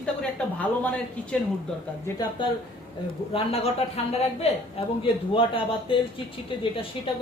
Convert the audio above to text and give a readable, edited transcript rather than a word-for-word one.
চিন্তা করি একটা ভালো মানের কিচেন হুড দরকার, যেটা আপনার রান্নাঘরটা ঠান্ডা রাখবে এবং যে ধোঁয়াটা বা তেল চিটচিটে যেটা সেটা।